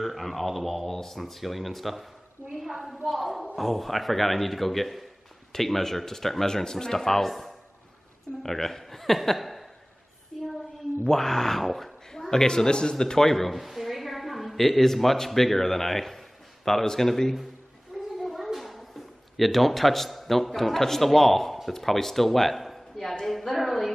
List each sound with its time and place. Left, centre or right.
0.0 s speech: centre
2.5 s a sound: centre
3.5 s a man's voice: centre
10.3 s child singing: centre
11.1 s a man's voice: centre
13.3 s a woman's voice: centre